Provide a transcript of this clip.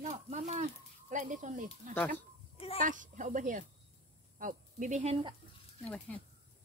No, Mama, like this only. Nah, Touch. Come. Touch over here. Oh, baby hand kak. No, hand.